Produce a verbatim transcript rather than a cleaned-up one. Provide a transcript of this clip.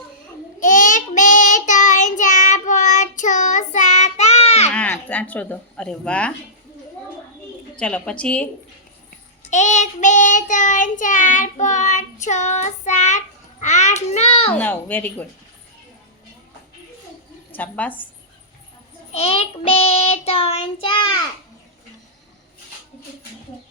એક, બે, ત્રણ, ચાર, પાંચ, છ, સાત, આઠ. આઠ. આઠ શોધો. અરે વાહ! ચલો, પછી? એક, બે, ત્રણ, ચાર, પાંચ, છ, સાત, આઠ, નવ. નવ. વેરી ગુડ, શાબાશ. એક, બે, ત્રણ, ચાર.